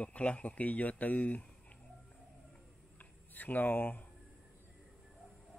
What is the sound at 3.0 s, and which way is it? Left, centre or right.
Speech, left.